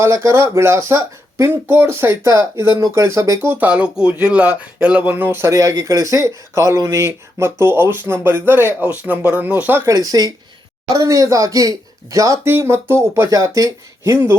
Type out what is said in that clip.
ಪಾಲಕರ ವಿಳಾಸ, pin code ಸಹಿತ ಇದನ್ನು ಕಳಿಸಬೇಕು. ತಾಲೂಕು, ಜಿಲ್ಲಾ ಎಲ್ಲವನ್ನು ಸರಿಯಾಗಿ ಕಳಿಸಿ. ಕಾಲೋನಿ ಮತ್ತು ಹೌಸ್ ನಂಬರ್ ಇದ್ದರೆ ಹೌಸ್ ನಂಬರನ್ನು ಸಹ ಕಳಿಸಿ. ಆರನೆಯದಾಗಿ ಜಾತಿ ಮತ್ತು ಉಪಜಾತಿ, ಹಿಂದೂ.